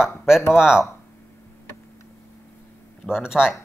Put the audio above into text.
Bạn paste nó vào, đợi nó chạy.